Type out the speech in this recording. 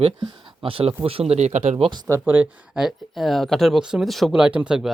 মাশাআল্লাহ খুব সুন্দর এই কাঠের বক্স। তারপরে কাঠের বক্সের মধ্যে সবগুলো আইটেম থাকবে।